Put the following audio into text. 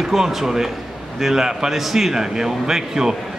Il console della Palestina, che è un vecchio